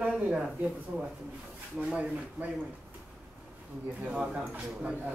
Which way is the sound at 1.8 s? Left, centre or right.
Centre.